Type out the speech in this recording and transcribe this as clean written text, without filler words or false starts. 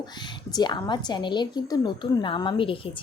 যে আমার চ্যানেলের কিন্তু নতুন নাম আমি রেখেছি।